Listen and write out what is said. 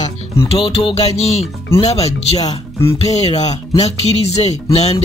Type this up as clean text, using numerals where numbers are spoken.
Ntootooganyi, Nabajja, Mpeera, Nakkirize.